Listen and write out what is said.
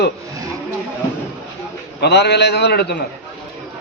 16,500 అడుగుతున్నారు.